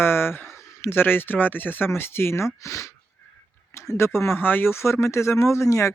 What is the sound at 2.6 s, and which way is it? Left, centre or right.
Speech, left.